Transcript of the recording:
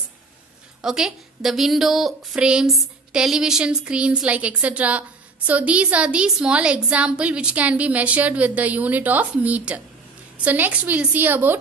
Okay, the window frames, television screens like etc. So these are the small example which can be measured with the unit of meter. So next we'll see about